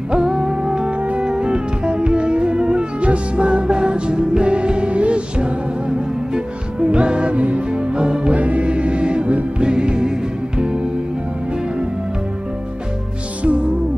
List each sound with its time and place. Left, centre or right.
0.1 s music: right
0.9 s music: right
1.2 s music: right
8.4 s music: right